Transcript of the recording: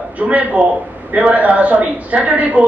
जुमे को, sorry, Saturday को।